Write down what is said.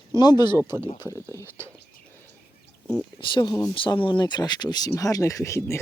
Но без опадів передають. І всього вам самого найкращого, всім гарних вихідних.